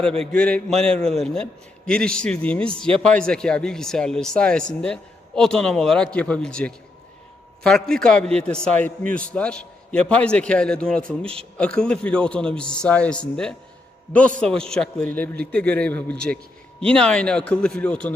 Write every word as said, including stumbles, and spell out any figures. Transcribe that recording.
Muharebe görev manevralarını geliştirdiğimiz yapay zeka bilgisayarları sayesinde otonom olarak yapabilecek. Farklı kabiliyete sahip MİUS'lar yapay zeka ile donatılmış akıllı filo otonomisi sayesinde dost savaş uçakları ile birlikte görev yapabilecek. Yine aynı akıllı filo otonomisi.